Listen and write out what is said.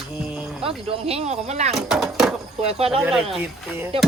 เฮง ต้องสิดวงเฮงเขามาล้างถ้วยซอยเรา ได้ แล้ว ติดตี เจ้า